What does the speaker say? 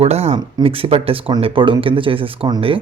కూడా మిక్సీ పట్టేసుకోండి, పొడుం కింద చేసేసుకోండి.